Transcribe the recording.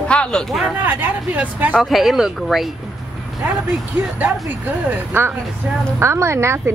How it look? Why not? That'll be a special. Okay, it look great. That'll be cute. That'll be good. I'm going to announce it.